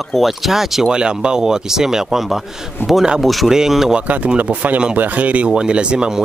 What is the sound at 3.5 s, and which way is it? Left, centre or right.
Speech, centre.